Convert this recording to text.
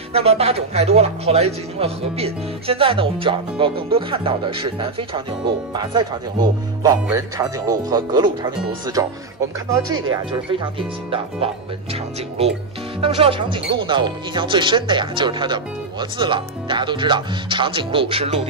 那么8种太多了，后来又进行了合并。现在呢，我们主要能够更多看到的是南非长颈鹿、马赛长颈鹿、网纹长颈鹿和格鲁长颈鹿4种。我们看到这个呀，就是非常典型的网纹长颈鹿。那么说到长颈鹿呢，我们印象最深的呀，就是它的脖子了。大家都知道，长颈鹿是陆地。